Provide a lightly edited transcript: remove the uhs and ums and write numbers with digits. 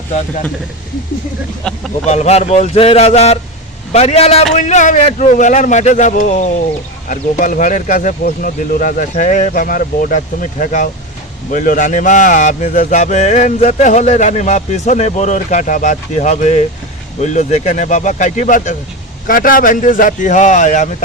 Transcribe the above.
দরকার নেই। গোপাল ভাঁড় বলছে, রাজার বাড়িওয়ালা বললো আমি একটু বেলার মাঠে যাব। আর গোপাল ভাঁড়ের কাছে প্রশ্ন দিল, রাজা সাহেব আমার বউটা তুমি ঠেকাও। বলল, রানীমা আপনি যে যাবেন, যেতে হলে রানীমা পিছনে বড়োর কাটা বাঁধতে হবে। বললো, যেখানে বাবা কাটা বাঁধতে জাতি হয় আমি।